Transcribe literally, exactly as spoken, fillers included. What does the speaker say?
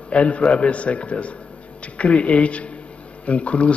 and private sectors to create inclusive.